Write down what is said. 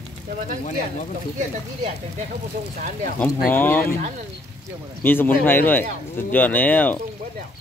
แต่ว่าทั้งเคลียร์ต้องเคลียร์แต่ที่แรกตั้งแต่เขาบ่ส่งสารแล้ว หอมๆ มีสมุนไพรด้วย สุดยอดแล้ว ส่งเบิดแล้ว